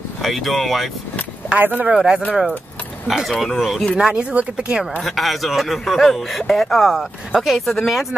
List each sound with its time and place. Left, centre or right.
0.2 s a man's voice: centre
1.6 s speech: right
2.0 s speech: centre
5.0 s a man's voice: centre